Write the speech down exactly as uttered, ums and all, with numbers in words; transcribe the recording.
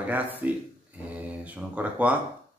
Ragazzi, eh, sono ancora qua.